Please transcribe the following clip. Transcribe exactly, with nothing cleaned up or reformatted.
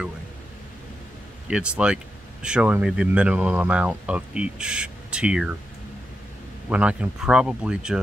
It's like showing me the minimum amount of each tier when I can probably just